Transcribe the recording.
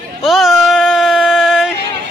Oi.